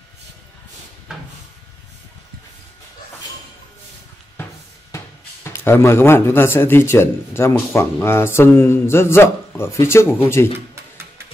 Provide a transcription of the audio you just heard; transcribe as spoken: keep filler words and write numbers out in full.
Rồi, mời các bạn chúng ta sẽ di chuyển ra một khoảng à, sân rất rộng ở phía trước của công trình.